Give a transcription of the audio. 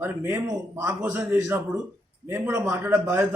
మరి మేము మా కోసం చేసినప్పుడు మేము కూడా మాట్లాడే బాధ్యత.